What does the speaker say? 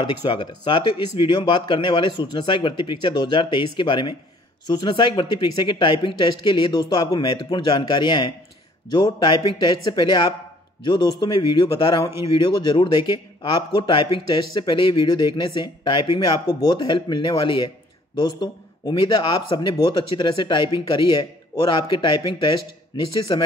हार्दिक स्वागत है। साथियों, इस वीडियो में बात करने वाले सूचना सहायक भर्ती परीक्षा 2023 के बारे में। सूचना सहायक भर्ती परीक्षा के टाइपिंग टेस्ट के लिए दोस्तों आपको महत्वपूर्ण जानकारियां हैं। जो टाइपिंग टेस्ट से पहले आप जो दोस्तों मैं वीडियो बता रहा हूं, इन वीडियो को जरूर देखें। आपको टाइपिंग टेस्ट से पहले ये वीडियो देखने से टाइपिंग में आपको बहुत हेल्प मिलने वाली है। दोस्तों उम्मीद है आप सबने बहुत अच्छी तरह से टाइपिंग करी है और आपके टाइपिंग टेस्ट निश्चित समय।